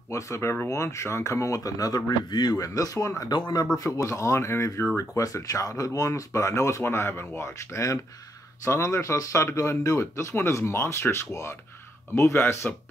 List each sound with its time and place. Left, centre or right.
0.1 s speech: left
3.3 s speech: left
3.7 s speech: left